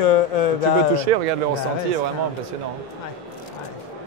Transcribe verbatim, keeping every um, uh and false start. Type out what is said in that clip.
Euh, euh, bah, Tu peux toucher, regarde le ressenti bah ouais, est vraiment impressionnant. Ouais, ouais.